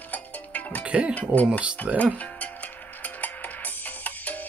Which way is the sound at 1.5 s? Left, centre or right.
Right.